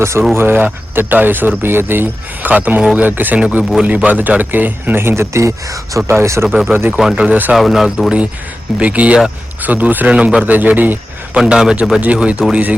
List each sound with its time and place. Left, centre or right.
0.0 s speech: right
0.3 s speech: right
6.1 s speech: right
6.5 s speech: centre
7.2 s speech: right
7.5 s speech: centre
8.8 s speech: right
11.4 s speech: centre